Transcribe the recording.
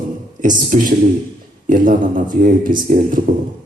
Especially ಎಲ್ಲ ನನ್ನ VIPಸ್ಗೆ ಎಲ್ರಿಗೂ.